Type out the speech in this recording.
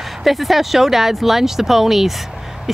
This is how show dads lunge the ponies. You